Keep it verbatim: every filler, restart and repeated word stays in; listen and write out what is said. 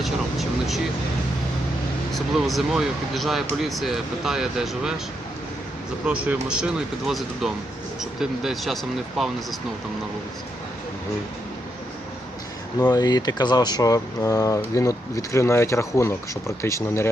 Вечором чи вночі, особливо зимою, під'їжджає поліція, питає, де живеш, запрошує в машину і підвозить додому, щоб ти десь часом не впав, не заснув там на вулиці. Мгм. Ну і ти казав, що е, він от відкрив навіть рахунок, що практично нереально.